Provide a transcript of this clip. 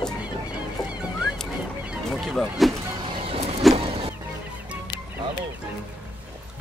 Vamos que vamos. Alô?